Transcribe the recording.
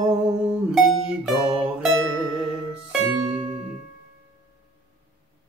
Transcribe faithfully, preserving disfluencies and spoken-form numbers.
Mi, Do, Re, Si.